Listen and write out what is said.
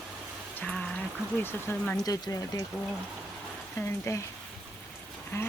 잘 크고 있어서 만져줘야 되고 하는데.